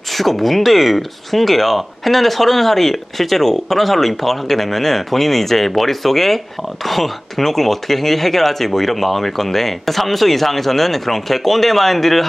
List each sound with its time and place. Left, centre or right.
0.1 s speech: centre